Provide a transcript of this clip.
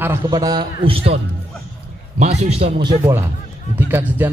Arah kepada Uston. Masuk Uston menguasai bola. Hentikan sejenak.